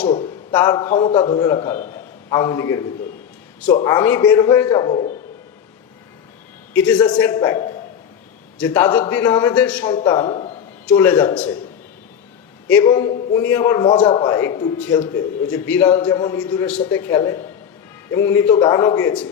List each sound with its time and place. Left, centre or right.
0.1 s a man's voice: centre
6.7 s a man's voice: centre
10.8 s a man's voice: centre
12.6 s a man's voice: centre